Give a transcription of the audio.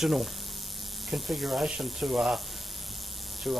Original configuration to